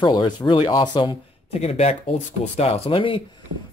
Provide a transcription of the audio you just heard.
It's really awesome, taking it back old school style. So let me